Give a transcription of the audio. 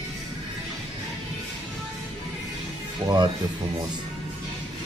Foarte frumos.